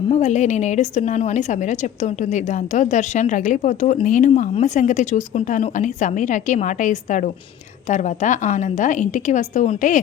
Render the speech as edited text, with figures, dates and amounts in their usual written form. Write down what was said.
అమ్మ వల్లే నేను ఏడుస్తున్నాను అని సమీరా చెప్తూ ఉంటుంది. దాంతో దర్శన్ రగిలిపోతూ నేను మా అమ్మ సంగతి చూసుకుంటాను అని సమీరాకి మాట ఇస్తాడు. తర్వాత ఆనంద ఇంటికి వస్తూ ఉంటే.